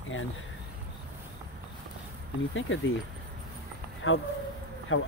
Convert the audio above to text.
And when you think of how